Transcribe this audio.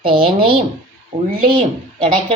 തേങ്ങയും ഉള്ളിയും ഇടയ്ക്ക്.